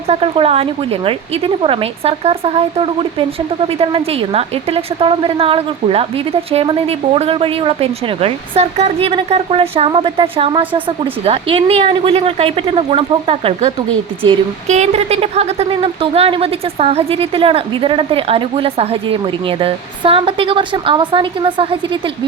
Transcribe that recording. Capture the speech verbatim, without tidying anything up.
ഗുണഭോക്താക്കൾക്കുള്ള ആനുകൂല്യങ്ങൾ. ഇതിനു പുറമെ സർക്കാർ സഹായത്തോടുകൂടി പെൻഷൻ തുക വിതരണം ചെയ്യുന്ന എട്ട് ലക്ഷത്തോളം വരുന്ന ആളുകൾക്കുള്ള വിവിധ ക്ഷേമനിധി ബോർഡുകൾ വഴിയുള്ള പെൻഷനുകൾ, സർക്കാർ ജീവനക്കാർക്കുള്ള ക്ഷാമബത്ത, ക്ഷാമാശ്വാസ കുടിശ്ശിക എന്നീ ആനുകൂല്യങ്ങൾ കൈപ്പറ്റുന്ന ഗുണഭോക്താക്കൾക്ക് തുക എത്തിച്ചേരും. കേന്ദ്രത്തിന്റെ ഭാഗത്തു നിന്നും തുക അനുവദിച്ച സാഹചര്യത്തിലാണ് വിതരണത്തിന് അനുകൂല സാഹചര്യം ഒരുങ്ങിയത്. സാമ്പത്തിക വർഷം അവസാനിക്കുന്ന സാഹചര്യത്തിൽ.